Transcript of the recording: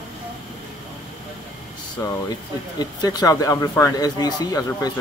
So it takes out the amplifier and the SBC as replaced by